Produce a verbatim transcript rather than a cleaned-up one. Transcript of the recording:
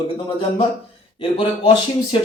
তোমরা জানবা। এরপরে অসীম সেট।